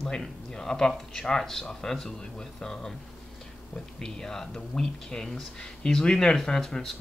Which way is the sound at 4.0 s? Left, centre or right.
Centre.